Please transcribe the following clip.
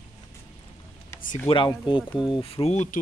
Segurar um pouco o fruto.